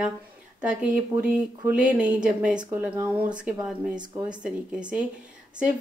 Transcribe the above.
ताकि ये पूरी खुले नहीं जब मैं इसको लगाऊं। उसके बाद मैं इसको इस तरीके से सिर्फ।